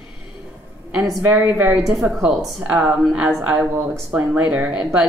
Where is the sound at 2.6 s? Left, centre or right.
Centre.